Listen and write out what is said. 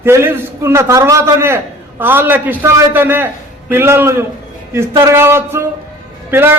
తెలుసుకున్న తర్వాతనే వాళ్ళకి ఇష్టమైతేనే పిల్లలను ఇస్తారు కావచ్చు.